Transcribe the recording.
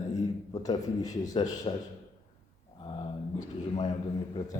I potrafili się zeszczać, a niektórzy mają do mnie pretensje.